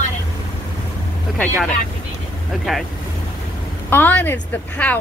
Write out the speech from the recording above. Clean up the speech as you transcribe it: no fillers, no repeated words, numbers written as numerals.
Okay, got it. Okay. On is the power.